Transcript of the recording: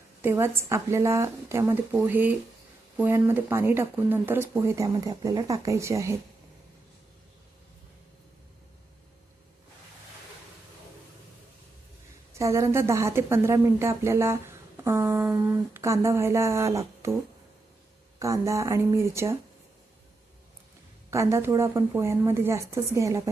तेव्हाच आपल्याला त्यामध्ये पोह्यांमध्ये पाणी टाकून नंतरच पोहे त्यामध्ये आपल्याला टाकायचे आहेत. साधारणतः 10 ते 15 मिनटं आपल्याला कांदा व्हायला लागतो, कांदा आणि मिरच्या. कांदा थोडा आपण पोह्यांमध्ये जास्तच घ्यायला पाहिजे.